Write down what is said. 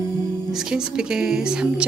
스킨스픽의 3.